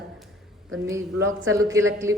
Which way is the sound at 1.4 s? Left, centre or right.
Centre.